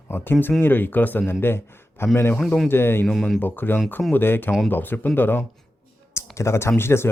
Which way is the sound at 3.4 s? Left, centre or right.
Left.